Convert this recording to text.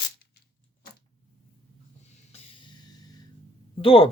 Добре.